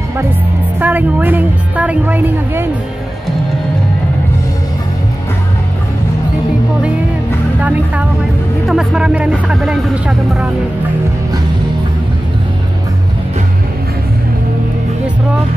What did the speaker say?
But it's starting raining again. See people here. Ang daming tao ngayon. Dito mas marami-rami sa kabila, hindi masyado marami. This road.